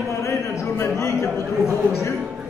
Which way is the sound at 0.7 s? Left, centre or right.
Left.